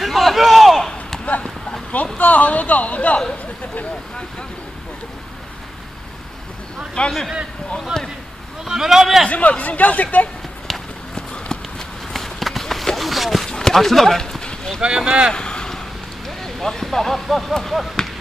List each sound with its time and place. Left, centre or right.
0.0 s a sound: centre
2.1 s speech: left
7.0 s speech: left
7.9 s speech: centre
9.3 s speech: left
10.7 s run: centre
13.5 s a sound: centre
15.0 s speech: centre
15.3 s a sound: centre
16.4 s speech: centre